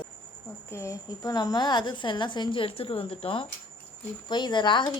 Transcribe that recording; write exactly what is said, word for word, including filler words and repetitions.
Okay, இப்போ நம்ம அதிரசம் எல்லாம் செஞ்சு எடுத்துகிட்டு வந்துட்டோம். இப்போ இதை ராகவி.